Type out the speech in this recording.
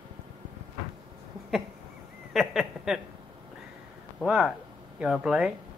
What? You wanna play?